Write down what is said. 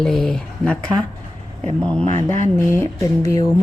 เลนะคะแต่มองมาด้านนี้เป็นวิว